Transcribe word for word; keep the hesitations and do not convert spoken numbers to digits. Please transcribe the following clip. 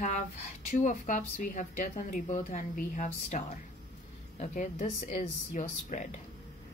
Have Two of Cups, we have Death and Rebirth, and we have Star. Okay, this is your spread.